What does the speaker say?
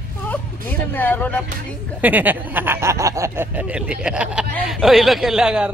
Mire, me agarró la putinca. Oye, lo que le agarró.